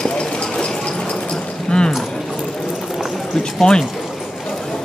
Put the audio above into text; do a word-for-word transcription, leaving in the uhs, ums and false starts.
Hmm. Which point?